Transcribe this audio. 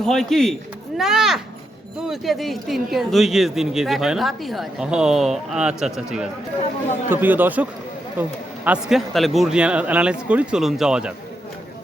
হয় কি? না, 2 KG 3 KG. 2 KG 3 KG হয় না? ভাতই হয় না। ও আচ্ছা আচ্ছা, ঠিক আছে। তো প্রিয় দর্শক, তো আজকে তাহলে গুড় নিয়ে অ্যানালাইজ করি, চলুন যাওয়া যাক।